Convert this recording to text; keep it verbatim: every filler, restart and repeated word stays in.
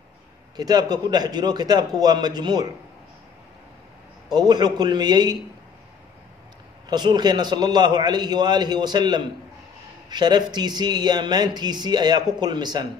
Kitaabka ku dhex jiro, kitaabku waa majmuuc oo wuxuu kulmiyey rasuulkeenna sala allahu calayhi waaalihi wasalam sharaftiisii iyo ammaantiisii ayaa ku kulmisan.